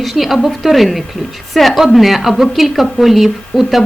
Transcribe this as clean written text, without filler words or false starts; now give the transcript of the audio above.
Або вторинний ключ. Це одне або кілька полів у